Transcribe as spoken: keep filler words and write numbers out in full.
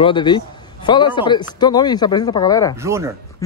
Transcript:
Brother aí. Fala se apre... teu nome, se apresenta pra galera. Júnior.